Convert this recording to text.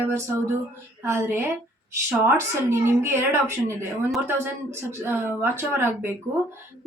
ಹೌದು. ಆದರೆ ಶಾರ್ಟ್ಸಲ್ಲಿ ನಿಮಗೆ ಎರಡು ಆಪ್ಷನ್ ಇದೆ. ಒಂದು 4000 ವಾಚ್ ಅವರ್ ಆಗಬೇಕು.